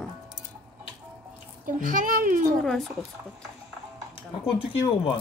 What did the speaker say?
좀 하나만. 손으로 할 수가 없을 것 같아. 팝콘 튀김이구만.